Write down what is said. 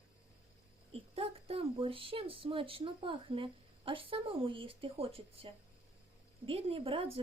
І так там борщем смачно пахне, аж самому їсти хочеться. Бідний брат.